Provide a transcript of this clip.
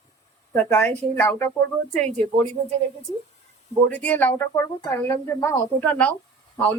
তা তাই সেই লাউটা করবো হচ্ছে এই যে বড়ি ভেজে রেখেছি, বড়ি দিয়ে লাউটা করবো। তাই বললাম যে মা অতটা লাউ।